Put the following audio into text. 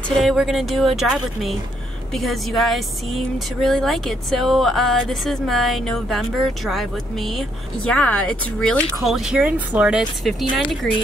Today we're gonna do a drive with me because you guys seem to really like it. So this is my November drive with me. Yeah, it's really cold here in Florida. It's 59 degrees.